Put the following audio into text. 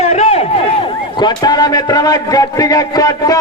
కొట్టాలా మిత్రమా, గట్టిగా కొట్ట.